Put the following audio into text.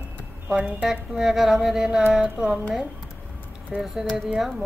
Contact में अगर हमें देना है तो हमने फिर से दे दिया।